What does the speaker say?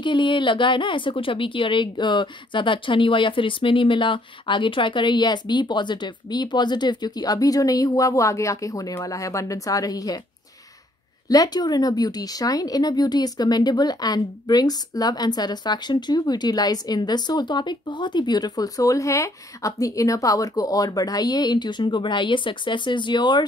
के लिए लगा है ना ऐसा कुछ अभी कि अरे ज़्यादा अच्छा नहीं हुआ या फिर इसमें नहीं मिला, आगे ट्राई करें। Yes, be positive, be positive, क्योंकि अभी जो नहीं हुआ वो आगे आके होने वाला है, अबंडेंस आ रही है। Let your inner beauty shine. Inner beauty is commendable and brings love and satisfaction. True beauty lies in the soul. तो आप एक बहुत ही ब्यूटीफुल सोल है, अपनी इनर पावर को और बढ़ाइए, इंट्यूशन को बढ़ाइए। Success is yours.